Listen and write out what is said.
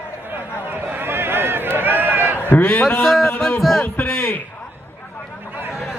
Vedanta Bhosale.